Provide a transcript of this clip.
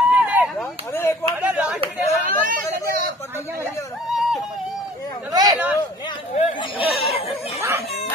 अरे एक बार।